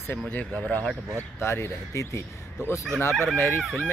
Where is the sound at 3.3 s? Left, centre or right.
Left.